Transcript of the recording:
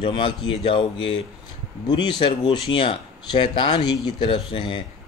जमा किए जाओगे। बुरी सरगोशियाँ शैतान ही की तरफ से हैं।